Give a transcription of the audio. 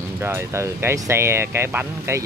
Rồi từ cái xe, cái bánh, cái.